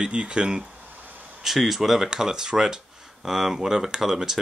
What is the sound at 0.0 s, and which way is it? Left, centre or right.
Speech, right.